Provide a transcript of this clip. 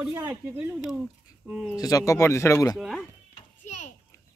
ସେ ଚକ ପଡ଼ିଛି, ସେଇଟା ପୁରା।